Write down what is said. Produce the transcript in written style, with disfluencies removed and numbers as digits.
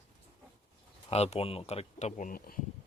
அதை போடணும், கரெக்டாக போடணும்.